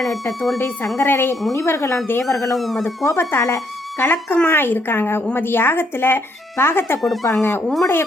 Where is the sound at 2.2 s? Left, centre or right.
Left.